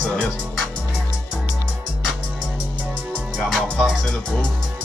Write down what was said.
Yes. Got my pops in the booth.